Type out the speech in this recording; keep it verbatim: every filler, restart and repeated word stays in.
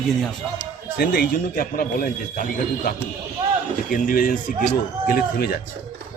নিয়ে আসা। সেন্দ, এই জন্য কি আপনারা বলেন যে কালীঘাটুর কাকু, যে কেন্দ্রীয় এজেন্সি গেল গেলে থেমে যাচ্ছে?